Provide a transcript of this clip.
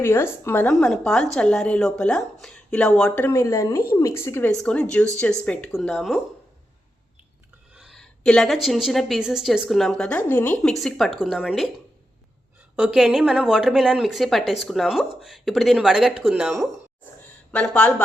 Viewers, మనం మన పాలు చల్లారే లోపల ఇలా వాటర్ మిలన్ని మిక్సీకి వేసుకొని జ్యూస్ చేసి పెట్టుకుందాము. ఇలాగ చిన్న చిన్న పీసెస్ చేసుకున్నాం కదా, దీన్ని మిక్సీకి పట్టుకుందామండి. ఓకే అండి, మనం water melon mixie పట్టేసుకున్నాము. ఇప్పుడు దీన్ని వడగట్టుకుందాము. మన పాలు.